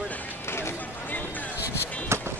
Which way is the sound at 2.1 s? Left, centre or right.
Right.